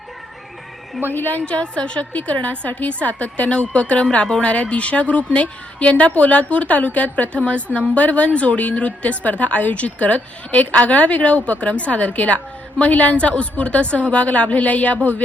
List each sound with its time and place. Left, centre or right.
1.1 s a woman's voice: left
1.4 s a woman's voice: left
2.1 s a woman's voice: left